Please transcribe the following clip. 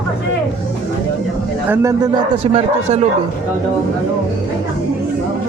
Nandun nata si Marcho sa loob eh. Ikaw daw ang ano.